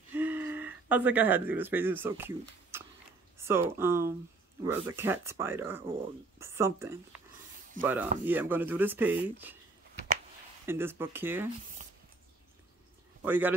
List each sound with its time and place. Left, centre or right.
0.1 s speech: centre
10.7 s speech: centre
11.8 s squish: right
13.2 s speech: centre